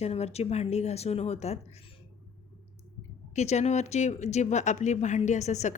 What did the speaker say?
किचनवरची भांडी घासून होतात. किचनवरची जी आपली भांडी असतात.